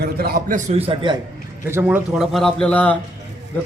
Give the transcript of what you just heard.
खरं तर आपल्या सोयीसाठी आहे, त्याच्यामुळं थोडाफार आपल्याला जर.